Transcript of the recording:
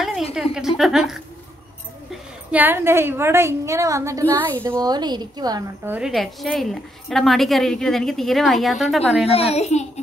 നീട്ടി വെക്കട്ടെ. ഞാനെന്താ ഇവിടെ ഇങ്ങനെ വന്നിട്ട് ഇതുപോലെ ഇരിക്കുവാണ് കേട്ടോ, ഒരു രക്ഷയില്ല. എടാ മടി കയറി ഇരിക്കരുത്, എനിക്ക് തീരെ വയ്യാത്തോണ്ടാ പറയണത്.